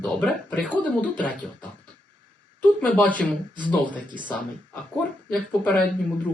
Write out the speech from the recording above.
Добре, переходимо до третього такту. Тут ми бачимо знов такий самий акорд, як в попередньому другому.